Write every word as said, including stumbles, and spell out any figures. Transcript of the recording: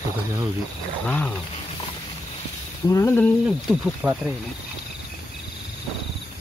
Ora tubruk baterai ini.